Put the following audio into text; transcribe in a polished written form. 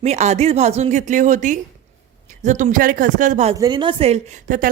मी आधीच भाजून घेतली होती. जर तुमच्याकडे खसखस भाजलेली नसेल तर त्याला